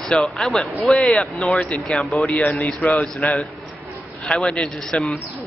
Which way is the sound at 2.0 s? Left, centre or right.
Centre.